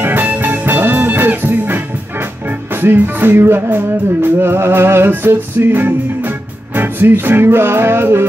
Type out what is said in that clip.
I said, see, see, see, rider. I said, see, see, see, rider.